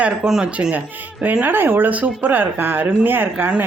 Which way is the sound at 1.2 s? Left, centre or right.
Right.